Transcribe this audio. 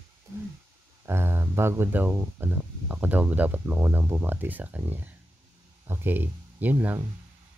Bago daw, ano, ako daw dapat maunang bumati sa kanya. Okay, yun lang.